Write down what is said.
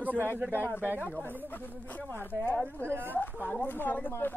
Bag bag पानी में घुसेड़ के मारता है। पानी में घुसेड़ के मारता।